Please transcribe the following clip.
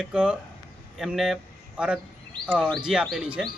એક એમને અરજી આપેલી છે.